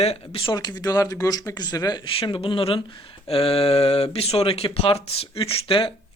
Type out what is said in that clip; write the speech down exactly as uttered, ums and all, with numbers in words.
Bir sonraki videolarda görüşmek üzere. Şimdi bunların e, bir sonraki part üçte.